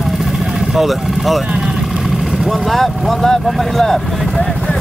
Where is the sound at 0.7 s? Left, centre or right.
Centre.